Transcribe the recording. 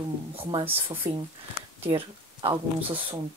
Um romance fofinho ter alguns assuntos.